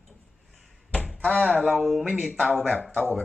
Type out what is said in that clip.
ถ้าเราไม่มีเตาแบบเตาอบแบบ